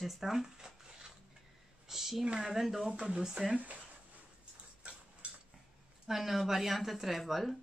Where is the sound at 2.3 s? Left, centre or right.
Centre.